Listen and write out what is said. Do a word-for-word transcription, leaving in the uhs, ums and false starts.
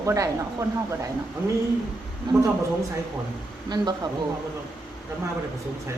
บ่ได้เนาะคนเฮาก็ได้เนาะ มันมีบ่ต้องมาสงสัยคน แมันบ่ค่ะ หลวง ปู่ พ่อบ่ต้องอาตมาบ่ได้ประสงค์ใส่